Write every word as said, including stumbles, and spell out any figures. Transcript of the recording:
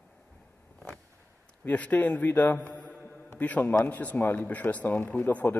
Wir stehen wieder, wie schon manches Mal, liebe Schwestern und Brüder, vor dem